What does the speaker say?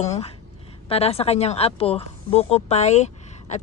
Para sa kanyang apo, buko pie at